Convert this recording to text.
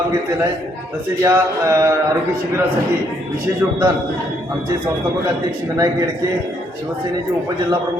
घेतलेला आहे. तसेच या आरोग्य शिबिरासाठी विशेष योगदान आमचे संस्थापक अध्यक्ष विनायक येडके, शिवसेनेचे उपजिल्हाप्रमुख.